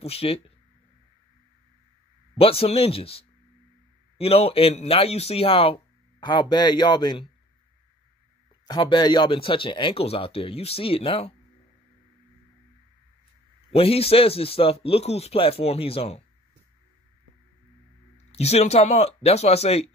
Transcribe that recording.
Shit. But some ninjas. You know, and now you see how bad y'all been touching ankles out there. You see it now. When he says this stuff, look whose platform he's on. You see what I'm talking about? That's why I say.